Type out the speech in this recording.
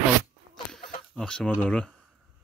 Akşama doğru.